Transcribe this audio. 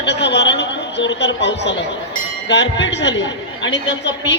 वारानं खूप जोरदार पाऊस आला, गारपीट झाली आणि त्यांचं पीक.